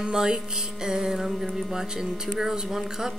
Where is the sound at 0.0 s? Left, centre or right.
Centre.